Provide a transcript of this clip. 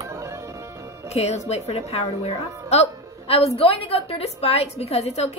Okay, let's wait for the power to wear off. Oh, I was going to go through the spikes because it's okay.